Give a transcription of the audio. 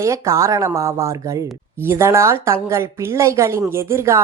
காரணமாவார்கள். இதனால் தங்கள் பிள்ளைகளின் எதிர்கால.